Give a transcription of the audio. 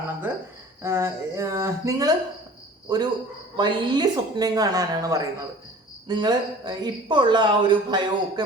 നിങ്ങൾ ഒരു വലിയ സ്വപ്നം കാണാനാണ് പറയുന്നത്. നിങ്ങൾ ഇപ്പോൾ ഉള്ള ആ ഒരു ഭയവും ഒക്കെ.